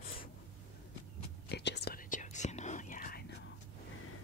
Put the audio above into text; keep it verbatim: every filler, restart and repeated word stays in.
It's just for the jokes, you know. Yeah, I know.